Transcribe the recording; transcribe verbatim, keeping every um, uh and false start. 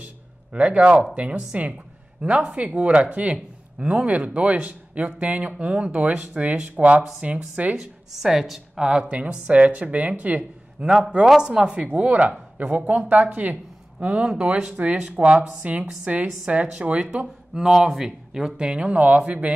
Legal, tenho cinco. Na figura aqui, número dois, eu tenho um, dois, três, quatro, cinco, seis, sete. Ah, eu tenho sete bem aqui. Na próxima figura, eu vou contar aqui. um, dois, três, quatro, cinco, seis, sete, oito, nove. Eu tenho nove bem